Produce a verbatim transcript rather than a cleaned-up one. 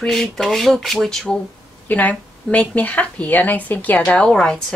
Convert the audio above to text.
Create the look which will, you know, make me happy. And I think, yeah, they're all right. So.